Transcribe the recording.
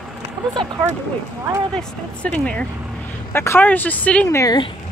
What is that car doing? Why are they still sitting there? That car is just sitting there.